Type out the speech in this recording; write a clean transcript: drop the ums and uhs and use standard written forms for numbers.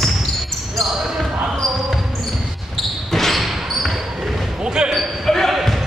오케이.